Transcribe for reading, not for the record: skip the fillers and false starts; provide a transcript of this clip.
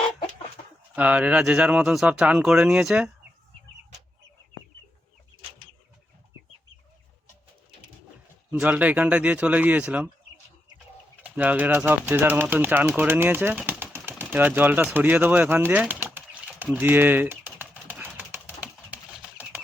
আর এরা যে যার মতন সব চান করে নিয়েছে। জলটা এখানটায় দিয়ে চলে গিয়েছিলাম। যাক, এরা সব যে যার মতন চান করে নিয়েছে। এবার জলটা সরিয়ে দেবো এখান দিয়ে, দিয়ে।